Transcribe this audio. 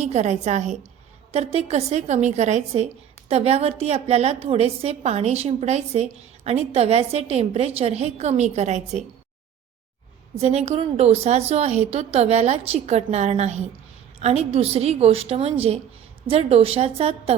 करायचा आहे. तर ते कसे कमी करायचे? तव्यावरती आपल्याला थोडेसे पाणी शिंपडायचे आणि तव्याचे टेम्परेचर हे कमी करायचे, जेणेकरून डोसा जो आहे तो तव्याला चिकटणार नाही. आणि दुसरी गोष्ट म्हणजे जर डोशाचा तवा